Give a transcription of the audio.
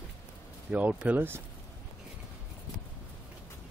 The old pillars.